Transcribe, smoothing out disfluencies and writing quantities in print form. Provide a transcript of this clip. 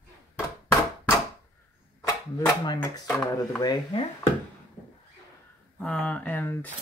Move my mixer out of the way here. And